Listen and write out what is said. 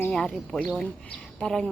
Nangyari po yun. Parang